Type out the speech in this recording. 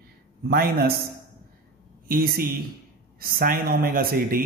minus EC sine omega ct.